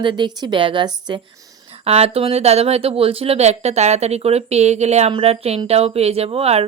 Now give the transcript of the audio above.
দেখছি ব্যাগ আসছে। আর তোমাদের দাদাভাই তো বলছিল ব্যাগটা তাড়াতাড়ি করে পেয়ে গেলে আমরা ট্রেনটাও পেয়ে যাব। আর।